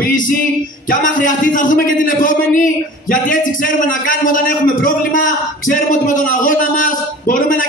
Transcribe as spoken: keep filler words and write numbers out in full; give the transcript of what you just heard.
Και άμα χρειαστεί θα έρθουμε και την επόμενη, γιατί έτσι ξέρουμε να κάνουμε όταν έχουμε πρόβλημα. Ξέρουμε ότι με τον αγώνα μας μπορούμε να